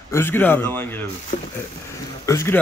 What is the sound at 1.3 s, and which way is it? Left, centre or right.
Speech, left.